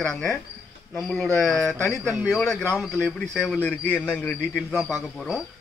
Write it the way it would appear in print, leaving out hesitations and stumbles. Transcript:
நம்மளோட தனித்தன்மையோட கிராமத்தில் எப்படி சேவல் இருக்குது என்னங்கிற டீட்டெயில்ஸ் தான் பார்க்க போகிறோம்.